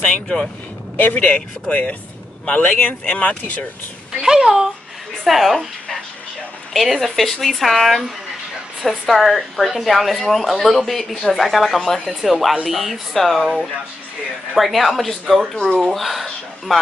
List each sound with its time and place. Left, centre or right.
0.0 s boat: left
0.9 s speech: left
1.2 s speech: left
4.2 s speech: centre
5.2 s speech: centre
9.1 s speech: centre
14.6 s speech: centre
15.5 s speech: centre
15.9 s speech: centre